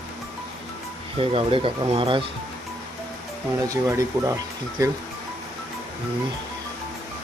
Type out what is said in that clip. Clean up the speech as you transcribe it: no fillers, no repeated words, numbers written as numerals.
हे गावडे काका महाराज, माडाची वाडी, कुडाळ येथील. आणि.